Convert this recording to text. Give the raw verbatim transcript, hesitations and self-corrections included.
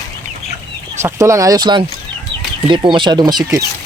Sakto lang, ayos lang. Hindi po masyadong masikip.